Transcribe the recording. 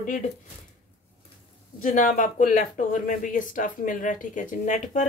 जनाब आपको left over में भी ये स्टफ मिल रहा है, ठीक है जी। नेट पर।